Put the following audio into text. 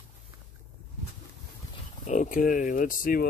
Okay, let's see what